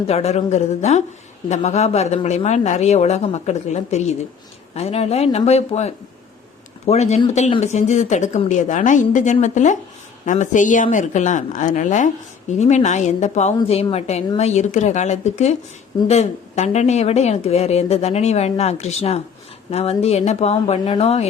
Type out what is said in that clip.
தொடருங்கிறது தான் இந்த மகாபாரதம் மூலயமா நிறைய உலக மக்களுக்கெல்லாம் தெரியுது. அதனால நம்ம போன ஜென்மத்தில் நம்ம செஞ்சதை தடுக்க முடியாது. ஆனால் இந்த ஜென்மத்தில் நம்ம செய்யாமல் இருக்கலாம். அதனால இனிமேல் நான் எந்த பாவமும் செய்ய மாட்டேன். இனிமே இருக்கிற காலத்துக்கு இந்த தண்டனையை விட எனக்கு வேற எந்த தண்டனையும் வேண்டாம் கிருஷ்ணா. நான் வந்து என்ன பாவம் பண்ணணும்,